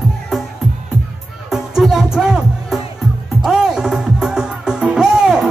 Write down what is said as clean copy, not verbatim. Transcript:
Cilacap. Oi. Yo.